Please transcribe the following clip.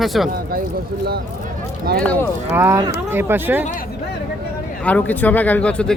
Fashion. আর এ পাশে আরও কিছু আমরা গাভী বাছুর।